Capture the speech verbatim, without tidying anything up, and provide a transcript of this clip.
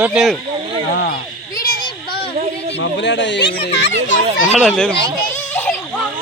లేదు. ఆ. ఆడ లేదు.